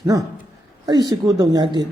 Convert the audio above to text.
နော်အဲ့ဒီ8931။